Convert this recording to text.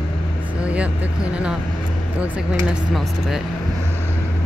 So yep, they're cleaning up. It looks like we missed most of it.